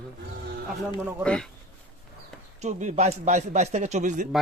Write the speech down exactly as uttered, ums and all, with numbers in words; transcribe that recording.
আপনার মনে করেন চব্বিশ বাইশ বাইশ বাইশ থেকে চব্বিশ দিন।